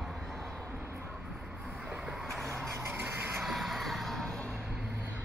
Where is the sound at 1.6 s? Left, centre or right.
Right.